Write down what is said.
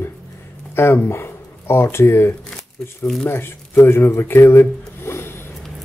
M RTA, which is the mesh version of the Kalin.